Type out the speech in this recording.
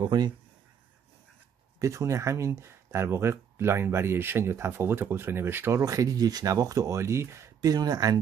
کنید، بتونه همین در واقع line variation یا تفاوت قطر نوشتار رو خیلی یک نواخت و عالی بدون.